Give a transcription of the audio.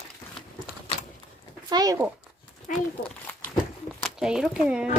아이고. 아이고. 자, 이렇게는.